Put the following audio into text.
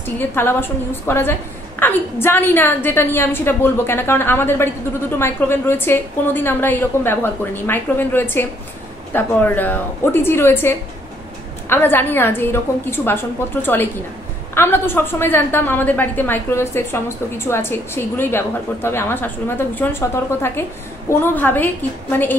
স্টিলের থালা বাসন ইউজ করা যায়। আমি জানি না যেটা নিয়ে আমি সেটা বলবো কেন, কারণ আমাদের বাড়িতে দুটো দুটো মাইক্রোওভেন রয়েছে, কোনোদিন আমরা এরকম ব্যবহার করিনি। মাইক্রোওভেন রয়েছে, তারপর ওটিজি রয়েছে, আমরা জানি না যে এরকম কিছু বাসনপত্র চলে কিনা। আমরা তো সবসময় জানতাম আমাদের বাড়িতে মাইক্রোওয়েভ সেফ সমস্ত কিছু আছে, সেইগুলোই ব্যবহার করতে হবে। আমার শাশুড়ি মা তো ভীষণ সতর্ক থাকে, কোনোভাবে কি মানে এই।